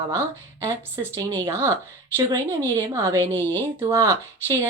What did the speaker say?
ပါ။ F-16 တွေကယူကရိန်းနယ်မြေထဲမှာပဲနေရင်သူကရှေ့တန်း